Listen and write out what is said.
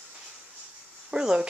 We're located.